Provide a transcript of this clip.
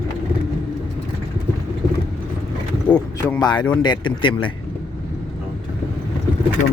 โอ้ ช่วงบ่ายโดนแดดเต็มๆ เลย ช่วง